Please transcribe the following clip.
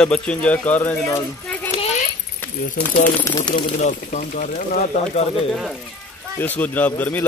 बच्चे एंजॉय कर रहे हैं जनाब। ये हसन साहब कबूतरों को जनाब तंग कर रहे हैं ना, तंग करके इसको जनाब गर्मी।